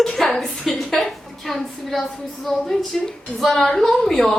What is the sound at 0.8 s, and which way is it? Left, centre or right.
A woman's voice, centre.